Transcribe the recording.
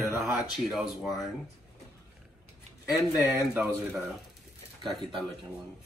The hot Cheetos ones. And then those are the cajita looking ones.